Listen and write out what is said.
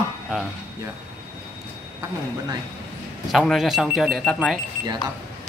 Ờ. Dạ. Tắt nguồn bên này. Xong rồi, xong chưa để tắt máy? Dạ tắt.